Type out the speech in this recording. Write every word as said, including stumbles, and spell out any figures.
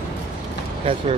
That's where.